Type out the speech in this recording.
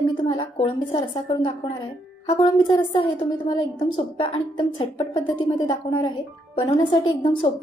मी तुम्हाला कोळंबीचा रस्सा करून दाखवणार आहे. हा कोळंबीचा रस्सा आहे तो मी तुम्हाला एकदम सोप्या आणि एकदम झटपट पद्धतीमध्ये दाखवणार आहे. बनवण्यासाठी एकदम सोपा.